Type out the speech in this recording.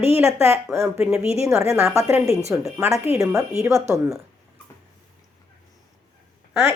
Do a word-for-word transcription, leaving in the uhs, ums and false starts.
അടിയിലത്തെ പിന്നെ വീതി എന്ന് പറഞ്ഞാൽ നാൽപ്പത്തിരണ്ട് ഇഞ്ചുണ്ട്. മടക്കി ഇടുമ്പം ഇരുപത്തൊന്ന്. ആ.